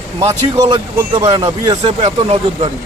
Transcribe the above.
মাছি গলা বলতে পারে না, বিএসএফ এত নজরদারি।